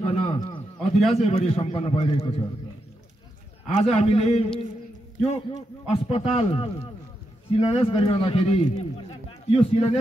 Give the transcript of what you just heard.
अधिराज्यभरि सम्पन्न भइरहेको छ। आज हामीले यो अस्पताल शिलान्यास गरिरहँदाखेरि यो शिलान्यास।